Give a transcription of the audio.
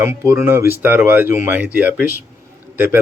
સંપૂર્ણ વિસ્તારવાઇઝ હું માહિતી આપીશ. તે પહેલાં.